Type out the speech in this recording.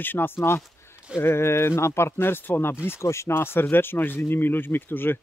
Nas na partnerstwo, na bliskość, na serdeczność z innymi ludźmi, którzy